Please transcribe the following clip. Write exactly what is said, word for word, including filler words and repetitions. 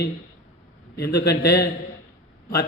ఎందుకంటే.